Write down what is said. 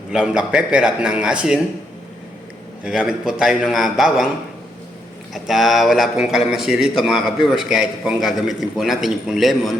Ground black pepper at ng asin. Gagamit po tayo ng bawang. At wala pong kalamansi rito mga ka-viewers, kaya ito po ang gagamitin po natin, yung pong lemon.